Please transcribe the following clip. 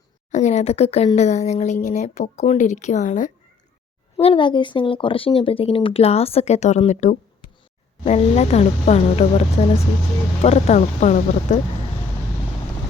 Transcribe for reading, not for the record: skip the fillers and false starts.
അങ്ങനെ അതൊക്കെ കണ്ടതാ ഞങ്ങളിങ്ങനെ പൊക്കോണ്ടിരിക്കുവാണ്. അങ്ങനെ ദാ ഗൈസ്, ഞങ്ങൾ കുറച്ച് കഴിഞ്ഞപ്പോഴത്തേക്കിനും ഗ്ലാസ്സൊക്കെ തുറന്നിട്ടു. നല്ല തണുപ്പാണ് കേട്ടോ പുറത്ത്, നല്ല സൂപ്പർ തണുപ്പാണ് പുറത്ത്.